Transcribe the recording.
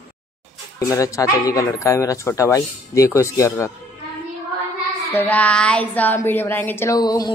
मेरा चाचा जी का लड़का है, मेरा छोटा भाई, देखो इसकी हरकत। तो गाइस हम वीडियो बनाएंगे, चलो।